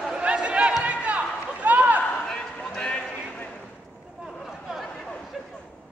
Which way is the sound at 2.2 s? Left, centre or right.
Centre.